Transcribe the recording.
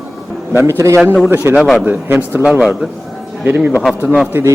Ben bir kere geldiğimde burada şeyler vardı, hamsterlar vardı. Dediğim gibi haftadan haftaya.